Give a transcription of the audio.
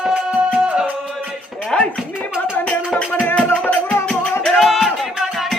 ఏయ్, నీ మాట నేను నమ్మనే రామ రఘురామో.